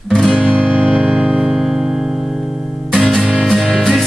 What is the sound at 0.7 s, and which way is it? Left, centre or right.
Music, right.